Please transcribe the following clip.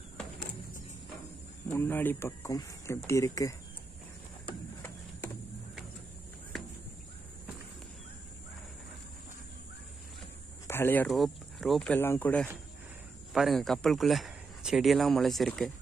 முன்னாடி பக்கம் எப்படி இருக்கு? பழைய ரோப் எல்லாம் கூட பாருங்க. கப்பலுக்குள்ள செடியெல்லாம் முளைச்சிருக்கு.